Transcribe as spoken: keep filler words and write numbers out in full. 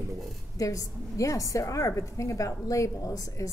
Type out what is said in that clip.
In the world. There's, yes, there are, but the thing about labels is